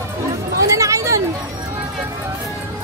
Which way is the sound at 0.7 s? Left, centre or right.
Right.